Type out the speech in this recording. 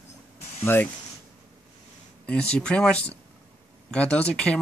Like, you see, pretty much got those that came.